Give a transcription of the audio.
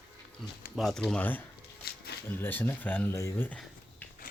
ബാത്റൂമാണ്. വെന്റിലേഷന്, fan live.